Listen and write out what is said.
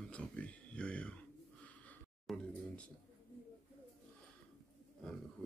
Toppie, jojo. Die mensen. Goed.